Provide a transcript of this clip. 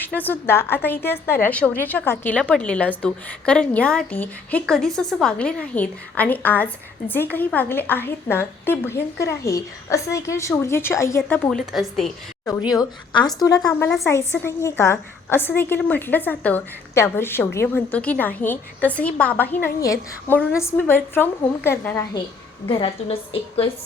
प्रश्नसुद्धा आता इथे असणाऱ्या शौर्याच्या काकीला पडलेला असतो, कारण याआधी हे कधीच असं वागले नाहीत आणि आज जे काही वागले आहेत ना ते भयंकर आहे, असं देखील शौर्याची आई आता बोलत असते. शौर्य, आज तुला कामाला जायचं नाही आहे का, असं देखील म्हटलं जातं. त्यावर शौर्य म्हणतो की नाही, तसंही बाबाही नाही आहेत, म्हणूनच मी work from home करणार आहे. घरातूनच एक.